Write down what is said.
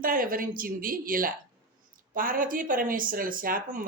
వివరించింది ఇలా. పార్వతీ పరమేశ్వరుల శాపం.